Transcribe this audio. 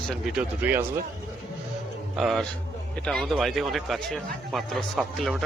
Video দুটোই আসবে। আর এটা আমাদের বাড়ি থেকে অনেক কাছে, মাত্র 7 কিলোমিটার।